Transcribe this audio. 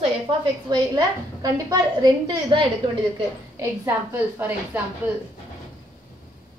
So F of X ஒய்ல கண்டிப்பாக ரெண்டு இதான் எடுக்க வேண்டியது இருக்கு. Example, for example.